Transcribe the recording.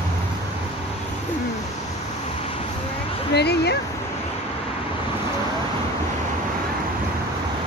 Ready? Yeah.